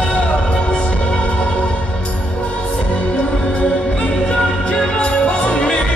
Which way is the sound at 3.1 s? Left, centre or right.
Left.